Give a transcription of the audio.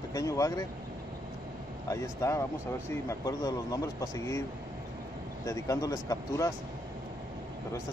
Pequeño bagre. Ahí está, vamos a ver si me acuerdo de los nombres para seguir dedicándoles capturas. Pero este